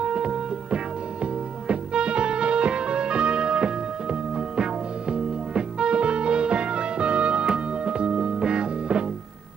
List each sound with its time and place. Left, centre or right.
0.0 s music: right